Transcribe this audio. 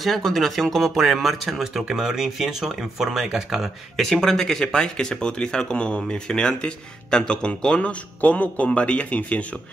A continuación cómo poner en marcha nuestro quemador de incienso en forma de cascada. Es importante que sepáis que se puede utilizar, como mencioné antes, tanto con conos como con varillas de incienso.